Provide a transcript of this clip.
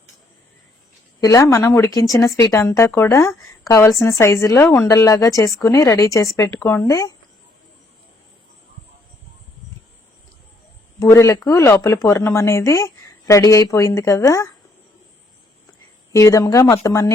ఇలా మనం ఉడికించిన స్వీట్ అంతా కూడా కావాల్సిన సైజులో ఉండల్లాగా చేసుకుని రెడీ చేసి పెట్టుకోండి. బూరెలకు లోపల పూర్ణం అనేది రెడీ అయిపోయింది కదా. ఈ విధంగా మొత్తం అన్ని